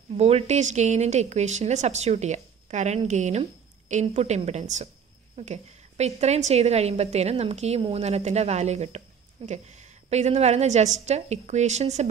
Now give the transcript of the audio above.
Voltage ഗെയിനിന്റെ ഇക്വേഷനിൽ substitute ചെയ്യുക, current ഗെയിനും input ഇമ്പിഡൻസും. Okay, അപ്പോൾ ഇത്രയും ചെയ്ത് കഴിയുമ്പോഴത്തേനും നമുക്ക് ഈ മൂന്നെണ്ണത്തിന്റെ വാല്യൂ കിട്ടും. ഓക്കെ, അപ്പോൾ ഇതെന്ന് പറയുന്നത് ജസ്റ്റ് ഇക്വേഷൻസ്.